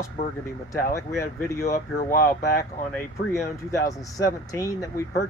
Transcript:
Burgundy metallic. We had a video up here a while back on a pre-owned 2017 that we purchased.